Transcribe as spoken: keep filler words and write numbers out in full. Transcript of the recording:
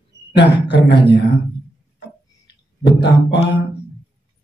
Nah, karenanya betapa